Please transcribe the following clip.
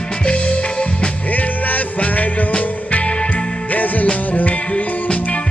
In life I know there's a lot of greed.